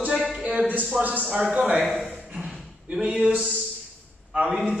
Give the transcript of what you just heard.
Check if these forces are correct, we may use, we need